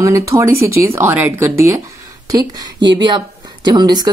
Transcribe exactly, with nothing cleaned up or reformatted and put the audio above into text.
मैंने थोड़ी सी चीज और ऐड कर दी है, ठीक। ये भी आप जब हम डिस्कस।